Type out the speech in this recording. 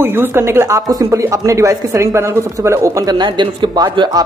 Use करने के लिए आपको सिंपली अपने डिवाइस के सेटिंग पैनल को सबसे पहले ओपन करना है। Then उसके बाद जो है।